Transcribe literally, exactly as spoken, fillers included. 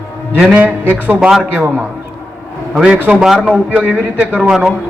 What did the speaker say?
જેને એકસો બાર કહેવામાં આવે છે. હવે એકસો બારનો ઉપયોગ એવી રીતે કરવાનો.